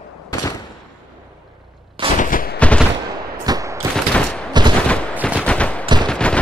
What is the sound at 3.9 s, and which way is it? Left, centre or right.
Fusillade, centre.